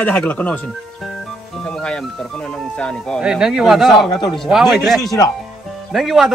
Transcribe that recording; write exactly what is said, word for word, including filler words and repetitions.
ꯍꯥꯏꯒꯠꯂꯛꯀꯅꯣ ꯁꯤꯅꯤ। ꯃꯊꯪ ꯃꯈꯥ ꯌꯥꯝ ꯇꯧꯔꯛꯀꯅꯣ ꯅꯪ ꯆꯥꯅꯤꯀꯣ। ꯅꯪꯒꯤ ꯋꯥꯗꯣ ꯆꯥꯕꯒ ꯇꯧꯔꯤꯁꯤꯅ ꯋꯥ ꯑꯣꯏꯗ꯭ꯔꯦ। ꯁꯤꯔꯣ? ꯅꯪꯒꯤ ꯋꯥꯗꯣ।